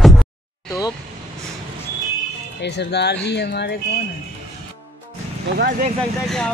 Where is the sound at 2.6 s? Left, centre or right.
Left.